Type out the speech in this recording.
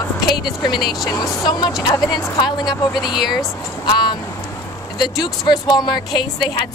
Pay discrimination with so much evidence piling up over the years. The Dukes versus Walmart case, they had